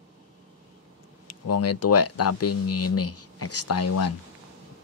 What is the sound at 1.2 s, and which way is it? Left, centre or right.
Speech, left.